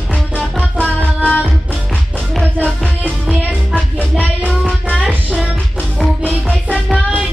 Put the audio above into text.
Напополам. Розовый цвет объявляю нашим. Убегай со мной.